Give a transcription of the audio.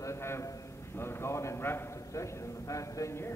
That have gone in rapid succession in the past 10 years.